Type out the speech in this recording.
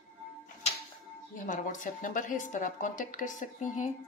ये हमारा WhatsApp number है, इस पर आप कांटेक्ट कर सकती हैं।